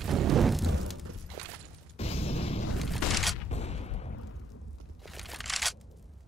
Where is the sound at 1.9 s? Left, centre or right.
Centre.